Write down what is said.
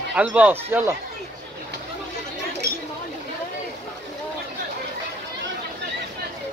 على الباص يلا.